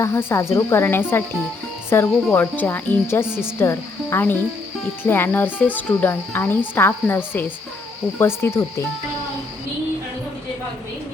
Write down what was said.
साजरो करण्यासाठी सर्व वॉर्डच्या in charge sister आणि इथल्या नर्सेस, स्टुडंट आणि स्टाफ नर्सेस उपस्थित होते. मी अनुभा विजय बागवे.